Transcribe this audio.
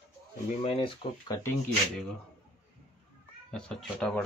अभी मैंने इसको कटिंग किया, देखो ऐसा छोटा बड़ा।